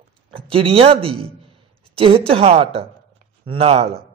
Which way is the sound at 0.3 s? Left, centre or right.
Right.